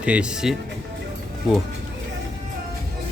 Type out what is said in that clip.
Tesisi bu.